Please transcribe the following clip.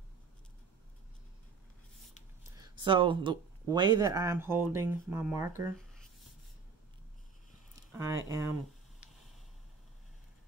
So the way that I'm holding my marker, I am